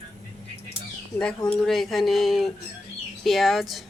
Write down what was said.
দেখো বন্ধুরা, এখানে পেঁয়াজ,